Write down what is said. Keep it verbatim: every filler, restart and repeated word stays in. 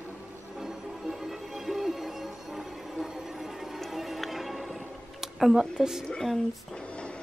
I bought this and.